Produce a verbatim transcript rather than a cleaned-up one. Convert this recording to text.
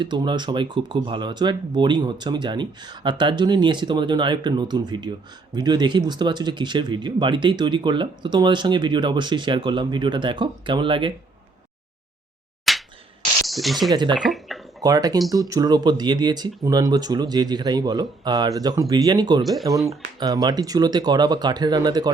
তোমরাও সবাই খুব খুব ভালো আছো। বাট বোরিং হচ্ছে আমি জানি, আর তার জন্যই নিয়ে এসেছি তোমাদের জন্য আরেকটা নতুন ভিডিও। ভিডিও দেখেই বুঝতে পারছো যে কিসের ভিডিও, বাড়িতেই তৈরি করলাম। তো তোমাদের সঙ্গে ভিডিওটা অবশ্যই শেয়ার করলাম, ভিডিওটা দেখো কেমন লাগে। তো এসে গেছে দেখো, কড়াটা কিন্তু চুলোর ওপর দিয়ে দিয়েছি, উনান বা চুলো যে যেখানেই বলো। আর যখন বিরিয়ানি করবে এমন মাটির চুলোতে করা বা কাঠের রান্নাতে করা।